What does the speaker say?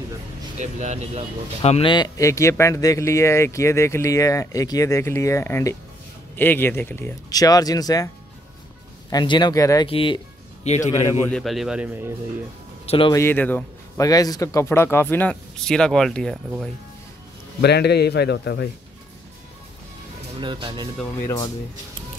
हमने एक ये पैंट देख ली है, एक ये देख ली है, एक ये देख ली है एंड एक ये देख ली है। चार जीन्स हैं एंड जिनव कह रहा है कि ये ठीक रहेगी। बोलिए पहली बारी में ये सही है। चलो भाई ये दे दो भाई। गाइस इसका कपड़ा काफ़ी ना सीरा क्वालिटी है। देखो भाई ब्रांड का यही फ़ायदा होता है भाई। हमने तो पहने नहीं तो अमीर आदमी।